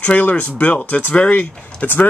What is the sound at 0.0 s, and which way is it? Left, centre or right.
Speech, left.